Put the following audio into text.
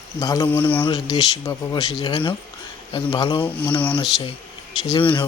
ভালো মনে মানুষ দেশ বা প্রবাসী যেখানে হোক, একদম ভালো মনে মানুষ চাই, সে যেমন হোক।